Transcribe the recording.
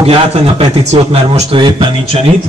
Fogja átvenni a petíciót, mert most ő éppen nincsen itt.